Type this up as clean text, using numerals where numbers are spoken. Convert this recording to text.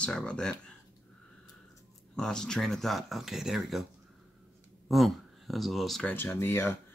Sorry about that. Lost a train of thought. Okay, there we go. Boom. There's a little scratch on the